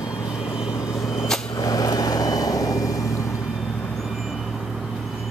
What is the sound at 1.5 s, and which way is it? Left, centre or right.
Vehicle, left.